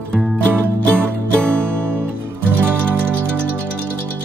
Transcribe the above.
(no speech)